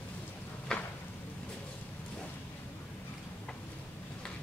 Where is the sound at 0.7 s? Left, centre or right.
Centre.